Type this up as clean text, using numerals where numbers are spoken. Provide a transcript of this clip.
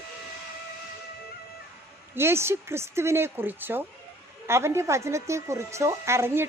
യേശു ക്രിസ്തുവിനെ കുറിച്ചോ അവന്റെ വചനത്തെക്കുറിച്ചോ.